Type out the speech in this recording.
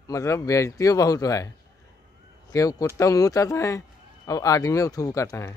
मतलब बेइज्जती बहुत है कि कुत्ता मूतत हैं और आदमी थूकत हैं।